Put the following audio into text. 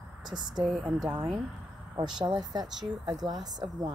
To stay and dine, or shall I fetch you a glass of wine?